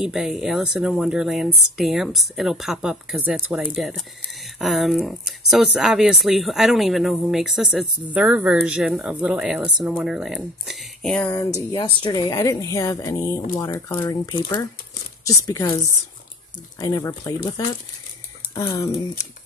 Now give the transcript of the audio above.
eBay, Alice in Wonderland stamps. It'll pop up because that's what I did. So it's obviously, I don't even know who makes this. It's their version of Little Alice in Wonderland. And yesterday, I didn't have any watercoloring paper just because I never played with it.